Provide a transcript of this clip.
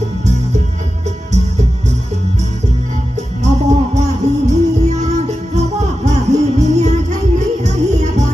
เขาบอกว่าพี่เมียเขาบอกว่าพี่เมียใช่ไหมอาเฮียพอ